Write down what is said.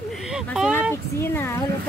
Más una piscina, solo.